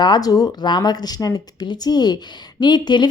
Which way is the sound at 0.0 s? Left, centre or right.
Left.